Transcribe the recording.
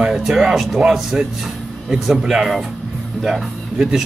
Тираж 20 экземпляров. Да,